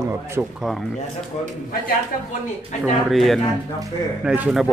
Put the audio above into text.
งบสุขของ โรงเรียน ในชนบท